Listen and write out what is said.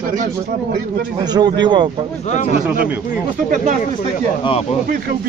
Он же убивал. Не зрозумів. По 115 статья. А, Попытка.